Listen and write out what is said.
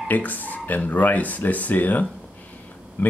Eggs and rice, let's say.